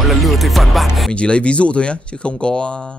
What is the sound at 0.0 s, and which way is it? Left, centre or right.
Music, centre.